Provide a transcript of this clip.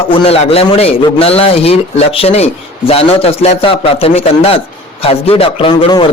ऊन लागल्यामुळे रुग्णांना ही लक्षणे जाणवत असल्याचा प्राथमिक अंदाज खासगी डॉक्टरांकडून.